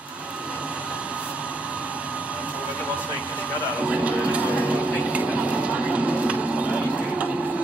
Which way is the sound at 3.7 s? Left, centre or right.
Right.